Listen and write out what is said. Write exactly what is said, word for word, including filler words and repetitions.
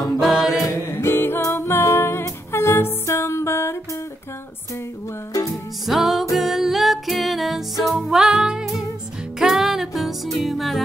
Somebody. Me oh my, I love somebody, but I can't say why. So good looking and so wise, kind of person you might.